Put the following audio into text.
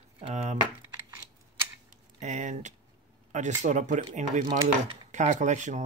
And I just thought I'd put it in with my little car collection.